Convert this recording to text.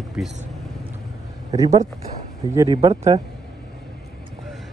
Piece. Rebirth, ये rebirth है।